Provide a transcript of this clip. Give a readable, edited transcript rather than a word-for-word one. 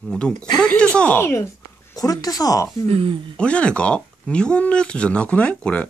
もうでもこれってさ、あれじゃないか？日本のやつじゃなくない？これ。